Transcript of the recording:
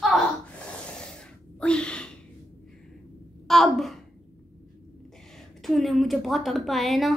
अब तूने मुझे बहुत तड़पाया है ना।